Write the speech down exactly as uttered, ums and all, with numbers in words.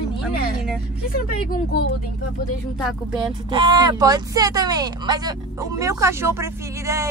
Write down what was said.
Menina? A menina. Por que você não pega um Golden pra poder juntar com o Bento e ter filho? É, Pode ser também. Mas eu, o meu cachorro preferido é